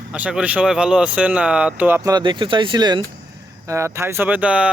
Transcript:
আশা করি সবাই ভালো আছেন। তো আপনারা দেখতে চাইছিলেন থাই সবেদা।